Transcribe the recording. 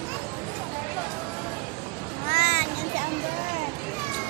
Yan si Amber.